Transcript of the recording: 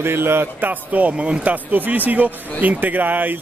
Del tasto home con tasto fisico, integra il